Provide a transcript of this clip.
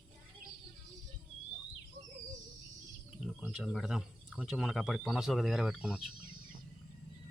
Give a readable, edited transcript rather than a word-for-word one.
కొంచెం పెడదాం, కొంచెం మనకు అప్పటికి పనస ఒక దగ్గర పెట్టుకోవచ్చు.